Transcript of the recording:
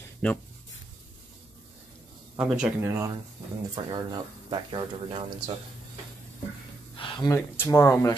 Nope. I've been checking in on her in the front yard and out backyard every now and then stuff. Tomorrow I'm gonna.